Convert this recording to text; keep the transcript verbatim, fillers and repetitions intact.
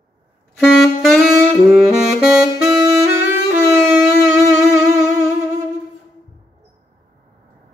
(no speech)